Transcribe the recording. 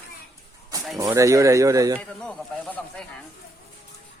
โอ้ได้อยู่ได้อยู่ได้อยู่ ใส่สโน่เข้าไปบ่ต้องใส่หาง